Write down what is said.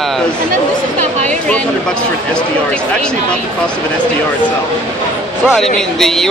And then this is the higher end. $1,200 for an SDR is actually about the cost of an SDR itself. Right, I mean, the